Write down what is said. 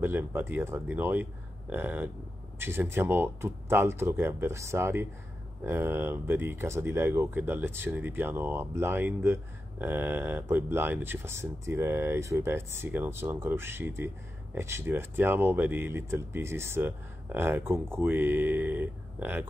Bella empatia tra di noi, ci sentiamo tutt'altro che avversari. Vedi Casa di Lego che dà lezioni di piano a Blind, poi Blind ci fa sentire i suoi pezzi che non sono ancora usciti e ci divertiamo, vedi Little Pieces con cui